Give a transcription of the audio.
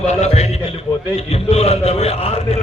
వల్ల బయటికి వెళ్ళిపోతే హిందువులందరూ 6 నెలలు.